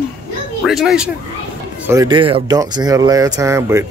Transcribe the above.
Rich Nation. So they did have dunks in here the last time, but